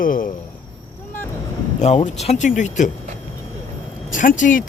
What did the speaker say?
야, 우리 찬칭도 히트. 찬칭 히트.